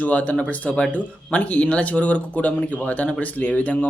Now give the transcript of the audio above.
వాతావరణ పరిస్థితితో పాటు మనకి ఈ నెల చివరి వరకు కూడా మనకి వాతావరణ పరిస్థితులు ఏ విధంగా